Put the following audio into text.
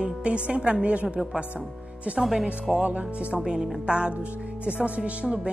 Tem sempre a mesma preocupação. Se estão bem na escola, se estão bem alimentados, se estão se vestindo bem.